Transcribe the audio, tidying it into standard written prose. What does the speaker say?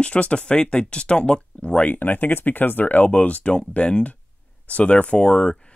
Twist of Fate, they just don't look right, and I think it's because their elbows don't bend, so therefore